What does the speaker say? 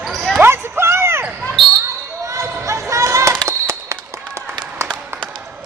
Watch the corner!